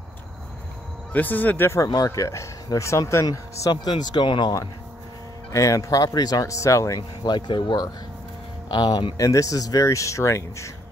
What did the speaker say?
This is a different market. There's something's going on, and properties aren't selling like they were. And this is very strange.